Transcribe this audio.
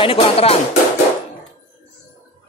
Ini kurang terang.